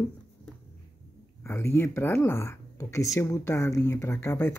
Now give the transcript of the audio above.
A linha é pra lá, porque se eu botar a linha pra cá, vai